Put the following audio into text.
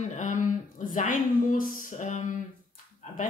sein muss.